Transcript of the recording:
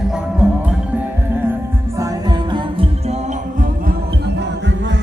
อ่อนวอนแม่สายแนะนำจองของเฮามาพอกันไว้